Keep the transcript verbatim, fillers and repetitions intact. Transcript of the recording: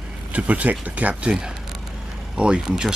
to protect the captain. Oh, you can just